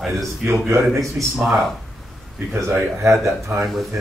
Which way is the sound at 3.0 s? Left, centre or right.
Right.